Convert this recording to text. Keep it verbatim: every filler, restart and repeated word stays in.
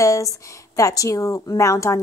That you mount on.